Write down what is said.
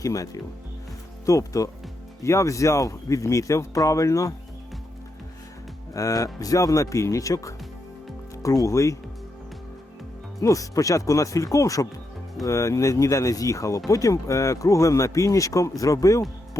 Тобто я взяв, відмітив правильно, взяв напільничок круглий. Ну, спочатку над фільком, щоб ніде не з'їхало, потім круглим напільничком зробив.